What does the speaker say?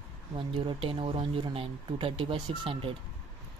1010 over 109, 230 by 600.